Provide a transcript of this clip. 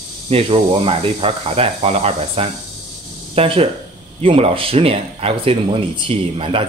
那时候我买了一盘卡带，花了230，但是用不了10年，FC 的模拟器满大。